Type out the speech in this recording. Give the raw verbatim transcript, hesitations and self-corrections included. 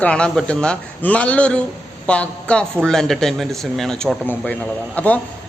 കാണാൻ പറ്റുന്ന നല്ലൊരു പക്ക ഫുൾ എന്റർടൈൻമെൻറ്റ് സിനിമയാണ് ചോട്ട മുംബൈ എന്നുള്ളതാണ്. അപ്പോൾ.